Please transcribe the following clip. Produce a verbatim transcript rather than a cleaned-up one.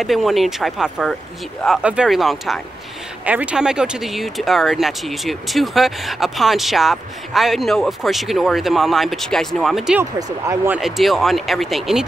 I've been wanting a tripod for a very long time. Every time I go to the YouTube, or not to YouTube, to a, a pawn shop, I know, of course, you can order them online, but you guys know I'm a deal person. I want a deal on everything. Anything.